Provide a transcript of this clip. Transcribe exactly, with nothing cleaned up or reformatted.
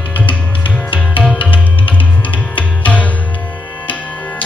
(no speech)